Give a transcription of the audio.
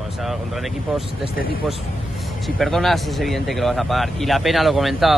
O sea, contra equipos de este tipo, si perdonas es evidente que lo vas a pagar. Y la pena, lo comentaba.